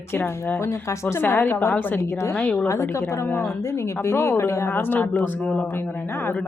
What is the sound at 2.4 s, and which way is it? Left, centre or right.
Speech, left.